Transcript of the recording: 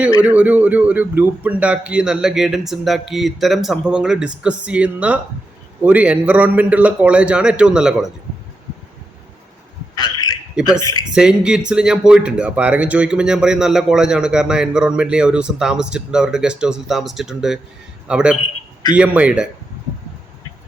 ഒരു ഗ്രൂപ്പ് ഉണ്ടാക്കി, നല്ല ഗൈഡൻസ് ഉണ്ടാക്കി, ഇത്തരം സംഭവങ്ങൾ ഡിസ്കസ് ചെയ്യുന്ന ഒരു എൻവറോൺമെന്റ് ഉള്ള കോളേജാണ് ഏറ്റവും നല്ല കോളേജ്. ഇപ്പൊ സെയിന്റ് ഗീറ്റ്സിൽ ഞാൻ പോയിട്ടുണ്ട്. അപ്പോൾ ആരെങ്കിലും ചോദിക്കുമ്പോൾ ഞാൻ പറയും നല്ല കോളേജാണ്. കാരണം എൻവറോൺമെന്റിൽ ഒരു ദിവസം താമസിച്ചിട്ടുണ്ട്, അവരുടെ ഗസ്റ്റ് ഹൗസിൽ താമസിച്ചിട്ടുണ്ട്. അവിടെ PMIയുടെ.